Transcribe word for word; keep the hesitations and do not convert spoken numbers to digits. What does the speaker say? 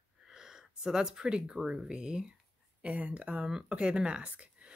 So that's pretty groovy. And, um, okay, the mask.